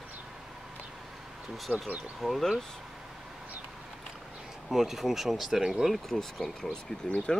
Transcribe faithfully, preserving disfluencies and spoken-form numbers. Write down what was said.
Two central cup holders, multifunction steering wheel, cruise control, speed limiter.